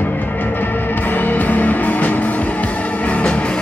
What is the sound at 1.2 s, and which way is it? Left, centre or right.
Music, left.